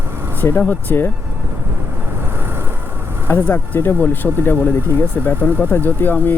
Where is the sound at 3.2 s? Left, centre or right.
Left.